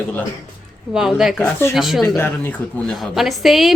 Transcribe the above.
এগুলো। ওয়াও, দেখেন খুবই সুন্দর। আরো নিখুঁত মনে হবে। মানে সেম।